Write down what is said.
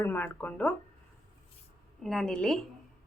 ಮಾಡಿಕೊಂಡು ನಾನಿಲ್ಲಿ.